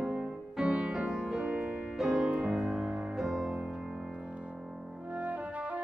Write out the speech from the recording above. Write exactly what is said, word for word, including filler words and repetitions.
(no speech)